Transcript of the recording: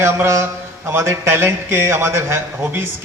আমরা আমাদের ট্যালেন্টকে, আমাদের হবিসকে।